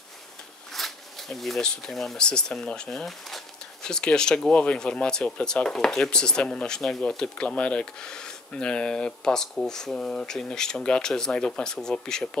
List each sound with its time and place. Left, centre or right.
0.7 s speech: centre